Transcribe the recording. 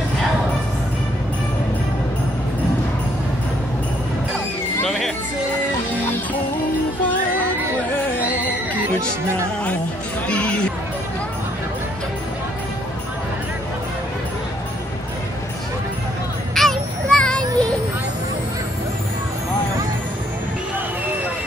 Over here. Which now the I'm flying.